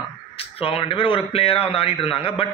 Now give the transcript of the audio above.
So அவங்க ரெண்டு பேரும் ஒரு பிளேயராக வந்து ஆடிட்டு இருந்தாங்க. பட்